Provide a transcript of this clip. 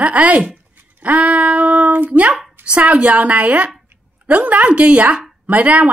Ê, nhóc, sao giờ này á đứng đó làm chi vậy? Mày ra ngoài.